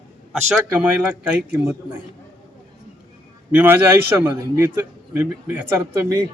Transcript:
अशा कमाईला काही किंमत नाही. मी माझ्या आयुष्यामध्ये, मी तर याचा अर्थ मी.